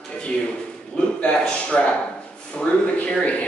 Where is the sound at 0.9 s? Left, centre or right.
Centre.